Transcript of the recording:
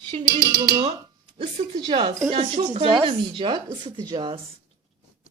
Şimdi biz bunu ısıtacağız. Yani çok Isıtacağız. Kaynamayacak, ısıtacağız.